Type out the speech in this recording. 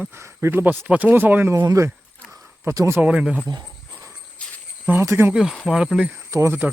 വീട്ടിൽ പച്ചമുളക് സവാള ഉണ്ട് തോന്നുന്നല്ലേ, പച്ചമുളക് സവാളയുണ്ട്. അപ്പോൾ നാളത്തേക്ക് നമുക്ക് വാഴപ്പിണ്ടി തോരൻ സെറ്റാക്കാം.